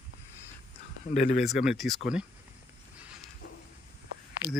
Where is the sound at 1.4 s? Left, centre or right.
Centre.